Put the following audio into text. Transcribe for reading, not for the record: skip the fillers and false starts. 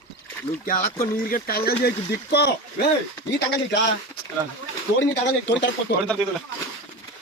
నువ్వు కెలక్కు నీరు గట్టి కంగారు చేయకు దిక్కో. ఈ కంగారు చేయకా కోడిని కంగారు చేయకు, కోడి తరపు. కోడి తరపు.